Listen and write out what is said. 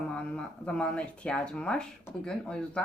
Zamana ihtiyacım var bugün. O yüzden.